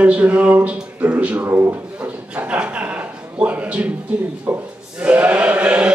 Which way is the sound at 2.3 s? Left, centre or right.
Centre.